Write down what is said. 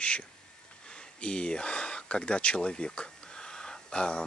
И когда человек